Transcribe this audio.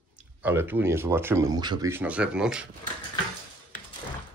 Ale tu nie zobaczymy, muszę wyjść na zewnątrz.